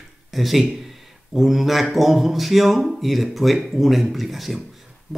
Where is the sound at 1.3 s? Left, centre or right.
Centre.